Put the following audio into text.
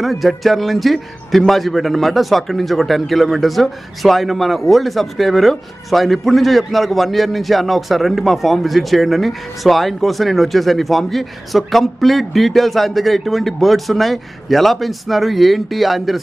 జడ్చర్ల నుంచి తిమ్మాజిపేట అనమాట. సో అక్కడి నుంచి ఒక 10 కిలోమీటర్స్. సో ఆయన మన old subscriber. So ఆయన ఎప్పటి నుంచో చెప్తున్నారు, ఒక 1 ఇయర్ నుంచి అన్న ఒకసారి రండి మా ఫామ్ విజిట్ చేయండి అని. సో ఆయన కోసం నేను వచ్చేసాను ఈ ఫామ్కి. So complete details, ఆయన దగ్గర ఎటువంటి బర్డ్స్ ఉన్నాయి, ఎలా పెంచుతున్నారు, ఏంటి, ఆయన దగ్గర.